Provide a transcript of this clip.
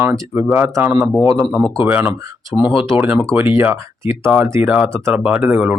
ഇബാദത്താണെന്ന ബോധം നമുക്ക് വേണം. സമൂഹത്തോട് നമുക്ക് വലിയ തീർത്താൽ തീരാത്തത്ര ബാധ്യതകളുണ്ട്.